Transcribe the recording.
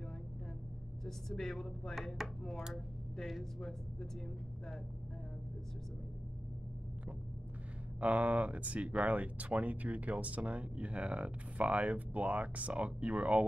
Feeling, and just to be able to play more days with the team that I have is just amazing. Cool. Let's see, Riley, 23 kills tonight. You had 5 blocks. You were all